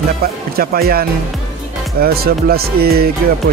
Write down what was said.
Dapat pencapaian 11A ke apa.